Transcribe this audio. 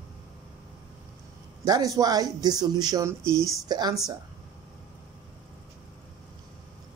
That is why dissolution is the answer.